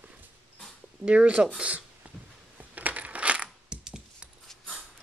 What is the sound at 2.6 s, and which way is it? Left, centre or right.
Coin, right.